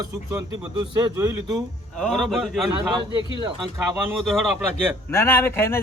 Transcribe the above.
સુખ શાંતિ બધું છે, જોઈ લીધું. બરોબર. દેખી લો. અને ખાવાનું હોય તો હેડો આપણા ઘેર. ના ના, અમે ખાઈને.